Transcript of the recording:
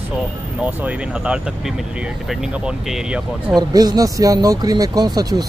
900, even 1000 तक भी मिल रही है, डिपेंडिंग अपॉन के एरिया कौन सा। और बिजनेस या नौकरी में कौन सा चूज़?